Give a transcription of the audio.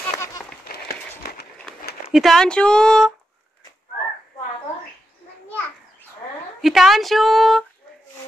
Hitanshu, Hitanshu.